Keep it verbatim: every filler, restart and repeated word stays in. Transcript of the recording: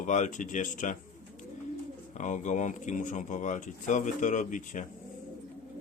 Powalczyć jeszcze. O, gołąbki muszą powalczyć. Co wy to robicie?